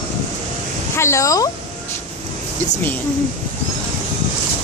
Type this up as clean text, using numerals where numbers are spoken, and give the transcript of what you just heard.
Hello? It's me.